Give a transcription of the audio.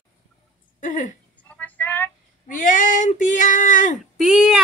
¿Cómo estás? Bien, tía. Tía.